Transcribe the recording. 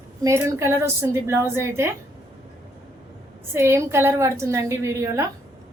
Maroon colour వస్తుంది blouse అయితే. Same colour పడుతుందండి వీడియోలో.